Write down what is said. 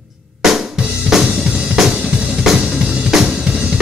(no speech)